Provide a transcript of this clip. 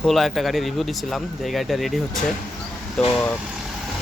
খোলা একটা গাড়ি রিভিউ দিছিলাম যে এই গাড়িটা রেডি হচ্ছে। তো।